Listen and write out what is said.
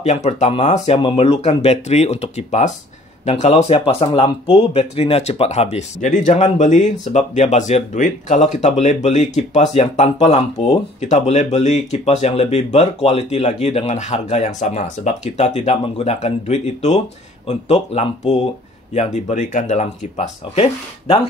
Yang pertama, saya memerlukan bateri untuk kipas. Dan kalau saya pasang lampu, baterinya cepat habis. Jadi jangan beli sebab dia bazir duit. Kalau kita boleh beli kipas yang tanpa lampu, kita boleh beli kipas yang lebih berkualiti lagi dengan harga yang sama. Sebab kita tidak menggunakan duit itu untuk lampu yang diberikan dalam kipas. Okey? Dan